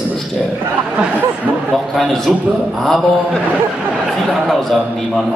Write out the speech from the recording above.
Bestellen. Noch keine Suppe, aber viele andere Sachen, die man